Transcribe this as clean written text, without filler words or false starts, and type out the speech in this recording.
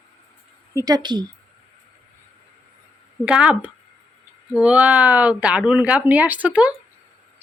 এটা কি গাব? ওয়াও, দারুণ গাব নিয়ে আসছো তো।